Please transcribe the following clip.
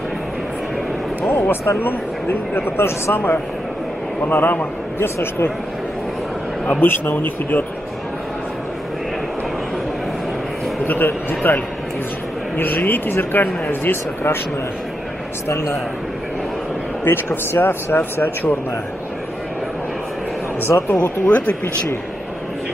Но в остальном это та же самая панорама. Единственное, что обычно у них идет вот эта деталь из нержавейки зеркальная, а здесь окрашенная стальная. Печка вся, вся, вся черная. Зато вот у этой печи